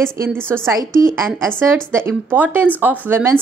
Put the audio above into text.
In the society and asserts the importance of women's.